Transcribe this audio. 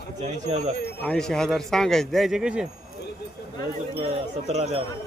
80,000. 80,000 सांगायचे, द्यायचे कसे? 17 द्यावं.